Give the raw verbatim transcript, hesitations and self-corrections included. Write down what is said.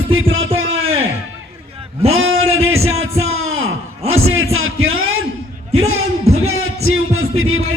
उपस्थित राहतोय. मान देशाचा आशेचा किरण, किरण भगतची उपस्थिती.